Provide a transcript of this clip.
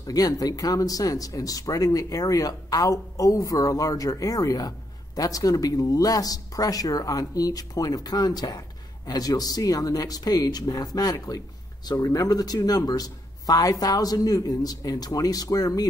Again, think common sense, and spreading the area out over a larger area, that's going to be less pressure on each point of contact, as you'll see on the next page mathematically. So remember the two numbers, 5,000 newtons and 20 square meters.